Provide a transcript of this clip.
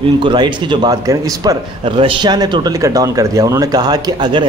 इनको राइट्स की जो बात करें, इस पर रशिया ने totally cut down कर दिया। उन्होंने कहा कि अगर